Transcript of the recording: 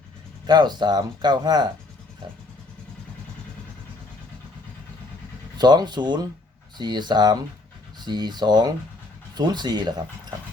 93 95ครับ 20 43 42 04เหรอครับครับ